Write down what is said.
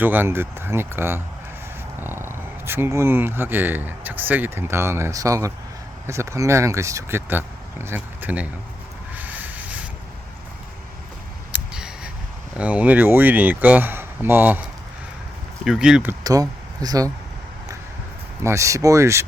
부족한 듯 하니까 충분하게 착색이 된 다음에 수확을 해서 판매하는 것이 좋겠다 그런 생각이 드네요. 오늘이 5일이니까 아마 6일부터 해서 아마 15일,